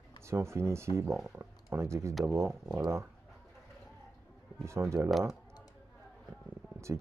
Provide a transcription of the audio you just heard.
Si on finit ici, bon, on exécute d'abord, voilà. Ils sont déjà là. Ce